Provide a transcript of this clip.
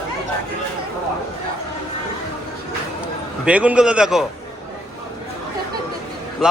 বেগুনগুলো দেখো।